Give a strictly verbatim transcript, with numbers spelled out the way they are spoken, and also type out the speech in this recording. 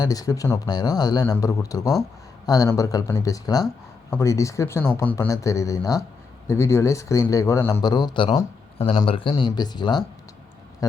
Description open ஆயிரும். அதில் number கொடுத்துருக்கோம். அந்த நம்பருக்கு கால் பண்ணி பேசிக்கலாம். அப்படி டிஸ்கிரிப்ஷன் ஓப்பன் பண்ண தெரியலைன்னா இந்த வீடியோலேயே ஸ்க்ரீன்லேயே கூட நம்பரும் தரோம். அந்த நம்பருக்கு நீங்கள் பேசிக்கலாம்.